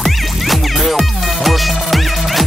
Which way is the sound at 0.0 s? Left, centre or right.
Centre.